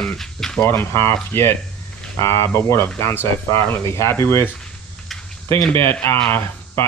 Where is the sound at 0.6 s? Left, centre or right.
Left.